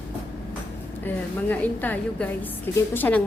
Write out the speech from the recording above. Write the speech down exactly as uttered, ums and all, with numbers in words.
Ayan, mangain tayo guys. Lagyan ko siya ng